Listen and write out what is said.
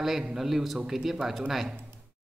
Lên, nó lưu số kế tiếp vào chỗ này.